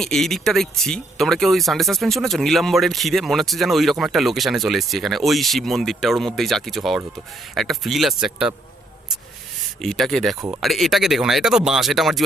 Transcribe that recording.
এই দিকটা দেখছি, তোমরা কি ওই সানডে সাসপেন্স শুনেছো নীলাম্বরের খিদে? মনে হচ্ছে যেন ওই রকম একটা লোকেশনে চলে এসেছি এখানে। ওই শিব মন্দিরটা, ওর মধ্যেই যা কিছু হওয়ার হতো, একটা ফিল আসছে একটা। এইটাকে দেখো, আরে এটাকে দেখো না, এটা তো বাঁশ, এটা আমার জীবন।